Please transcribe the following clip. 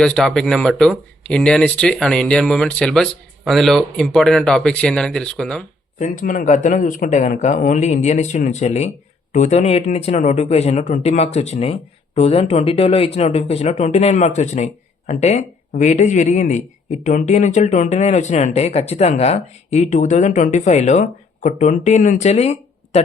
ఈరోజు topic number 2, Indian history and Indian movement syllabus. అందులో important topics ఏందని తెలుసుకుందాం. ఫ్రెండ్స్, మనం గతంలో చూసుకుంటే కనుక only Indian history నుంచి వెళ్ళి 2018 ఇచ్చిన నోటిఫికేషన్లో 20 మార్క్స్ వచ్చినాయి. 2022లో ఇచ్చిన నోటిఫికేషన్లో 29 మార్క్స్ వచ్చినాయి. అంటే వెయిటేజ్ పెరిగింది. ఈ 20 నుంచి 29 వచ్చినాయంటే ఖచ్చితంగా ఈ 2025లో ఒక 20 నుంచి